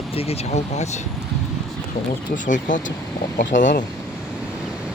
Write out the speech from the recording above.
থেকে ঝাউ গাছ, সমুদ্র সৈকত অসাধারণ।